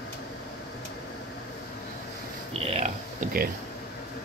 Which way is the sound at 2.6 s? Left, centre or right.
Right.